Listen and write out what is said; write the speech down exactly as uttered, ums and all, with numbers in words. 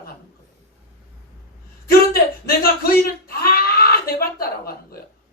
하는 거예요. 그런데 내가 그 일을 다 해봤다라고 하는 거예요.